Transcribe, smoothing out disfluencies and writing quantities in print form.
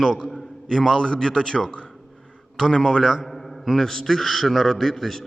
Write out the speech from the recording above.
І малих діточок. То немовля, не встигши народитись,